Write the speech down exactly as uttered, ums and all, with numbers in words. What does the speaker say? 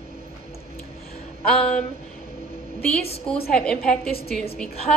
Um, these schools have impacted students because